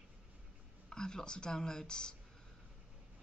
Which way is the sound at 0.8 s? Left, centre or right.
Centre.